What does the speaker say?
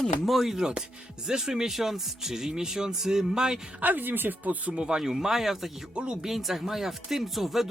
Moi drodzy, zeszły miesiąc, czyli miesiąc maj, a widzimy się w podsumowaniu maja, w takich ulubieńcach maja, w tym, co według